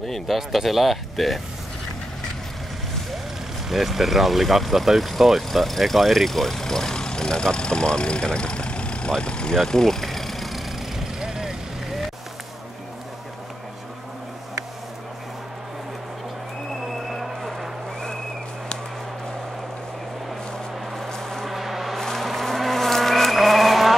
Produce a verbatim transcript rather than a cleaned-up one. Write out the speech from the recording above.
Niin, tästä se lähtee. Neste Ralli kaksituhattayksitoista, eka erikoiskoe. Mennään katsomaan, minkä näköistä laitosta vielä kulkee.